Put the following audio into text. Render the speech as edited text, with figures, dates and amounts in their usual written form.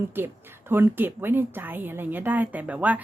เก็บไว้ในใจอะไรเงี้ยได้แต่แบบว่า